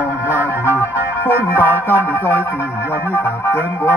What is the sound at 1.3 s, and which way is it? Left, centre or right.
Music, right.